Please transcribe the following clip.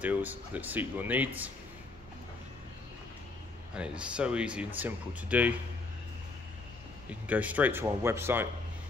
Deals that suit your needs. And it is so easy and simple to do. You can go straight to our website.